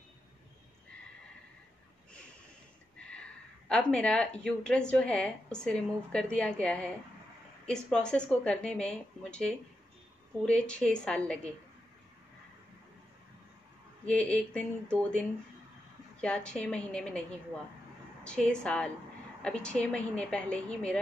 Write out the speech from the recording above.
अब मेरा यूट्रस जो है उसे रिमूव कर दिया गया है। इस प्रोसेस को करने में मुझे पूरे 6 साल लगे। ये एक दिन, 2 दिन या 6 महीने में नहीं हुआ, 6 साल। अभी 6 महीने पहले ही मेरा।